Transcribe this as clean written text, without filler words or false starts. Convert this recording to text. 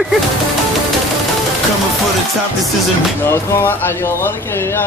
Coming for the top, this isn't. نگاه کن، من علی آقا رو که.